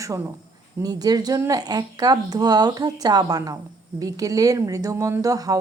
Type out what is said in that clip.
শোনো, নিজের জন্য এক কাপ ধোয়া ওঠা চা বানাও। বিকেলের মৃদুমন্দ হাওয়া।